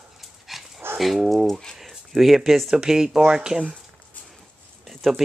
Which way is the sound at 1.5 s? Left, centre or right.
Centre.